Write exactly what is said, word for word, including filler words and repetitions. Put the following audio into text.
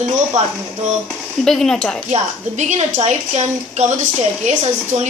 The lower partner, the beginner type. Yeah, the beginner type can cover the staircase as it's only